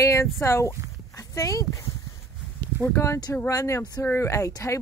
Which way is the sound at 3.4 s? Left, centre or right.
Left.